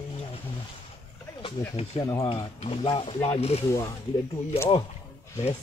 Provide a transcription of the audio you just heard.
呀，我看看这个小线的话，你拉鱼的时候啊，你得注意哦，来。